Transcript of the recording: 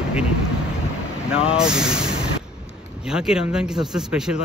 We need now we यहाँ के रमज़ान की सबसे स्पेशल।